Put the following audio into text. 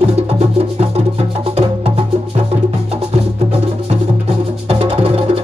(no speech)